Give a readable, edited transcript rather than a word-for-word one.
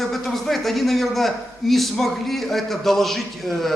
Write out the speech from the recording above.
Об этом знают, они, наверное, не смогли это доложить.